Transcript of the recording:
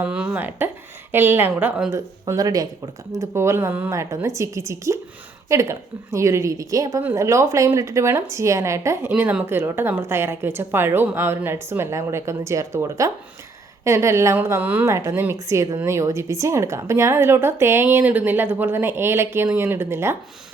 നന്നായിട്ട് എല്ലാം കൂടെ ഒന്ന് റെഡിയാക്കി കൊടുക്കാം. ഇതുപോലെ നന്നായിട്ടൊന്ന് ചിക്കി ചിക്കി എടുക്കണം ഈ ഒരു രീതിക്ക്. അപ്പം ലോ ഫ്ലെയിമിലിട്ടിട്ട് വേണം ചെയ്യാനായിട്ട്. ഇനി നമുക്ക് ഇതിലോട്ട് നമ്മൾ തയ്യാറാക്കി വെച്ച പഴവും ആ ഒരു നട്ട്സും എല്ലാം കൂടെയൊക്കെ ഒന്ന് ചേർത്ത് കൊടുക്കാം. എന്നിട്ട് എല്ലാം കൂടെ നന്നായിട്ടൊന്ന് മിക്സ് ചെയ്തൊന്ന് യോജിപ്പിച്ച് എടുക്കാം. അപ്പം ഞാൻ അതിലോട്ട് തേങ്ങയൊന്നും ഇടുന്നില്ല, അതുപോലെ തന്നെ ഏലക്കയൊന്നും ഞാൻ ഇടുന്നില്ല.